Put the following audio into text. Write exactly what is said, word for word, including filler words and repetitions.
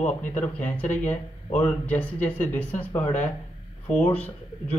अपनी तरफ खींच रही है और जैसे जैसे डिस्टेंस बढ़ रहा है, फोर्स जो।